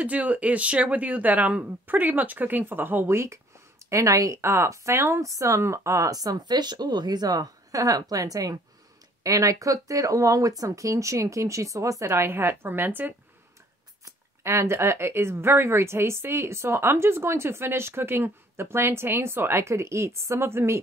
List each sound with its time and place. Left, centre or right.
0.0 s speech: right
3.9 s speech: right
6.1 s speech: right
12.2 s speech: right
14.4 s a woman's voice: right